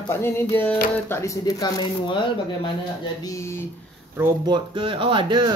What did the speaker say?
Nampaknya ni dia tak disediakan manual bagaimana nak jadi robot ke. Oh, ada.